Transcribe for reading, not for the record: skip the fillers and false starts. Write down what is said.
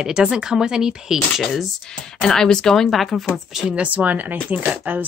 It doesn't come with any pages. And I was going back and forth between this one and I think I was